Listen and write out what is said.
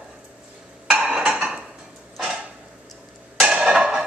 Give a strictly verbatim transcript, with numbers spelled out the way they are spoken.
(no speech)